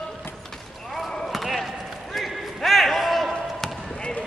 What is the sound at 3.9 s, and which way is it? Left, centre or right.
Basketball bounce, left.